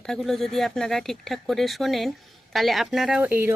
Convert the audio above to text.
কথাগুলো যদি আপনারা ঠিকঠাক করে শোনেন, তাহলে আপনারাও এই।